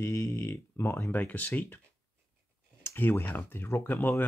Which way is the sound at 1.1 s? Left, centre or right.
Left.